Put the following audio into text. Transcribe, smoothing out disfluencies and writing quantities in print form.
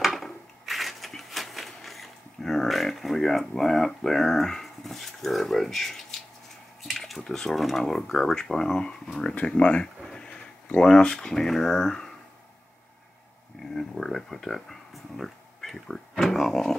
Alright, we got that there. That's garbage. Let's put this over my little garbage pile. We're going to take my glass cleaner. And where did I put that other paper towel?